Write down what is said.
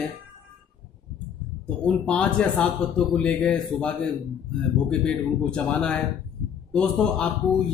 तो उन 5 या 7 पत्तों को लेकर सुबह के भूखे पेट उनको चबाना है। दोस्तों, आपको।